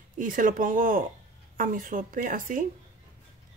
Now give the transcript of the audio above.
Y se lo pongo a mi sope así.